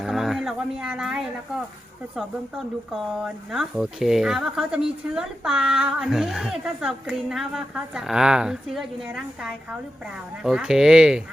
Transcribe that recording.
ก็มองเห็นหรอกว่ามีอะไรแล้วก็ทดสอบเบื้องต้นดูก่อนเนาะ โอเค ว่าเขาจะมีเชื้อหรือเปล่า อันนี้ทดสอบกลิ่นนะคะว่าเขาจะมีเชื้ออยู่ในร่างกายเขาหรือเปล่านะคะ โอเค.